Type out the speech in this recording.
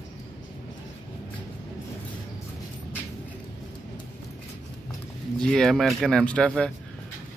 जी American एमस्टाफ है।